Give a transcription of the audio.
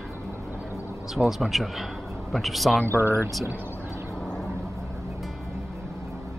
As well as a bunch of songbirds and.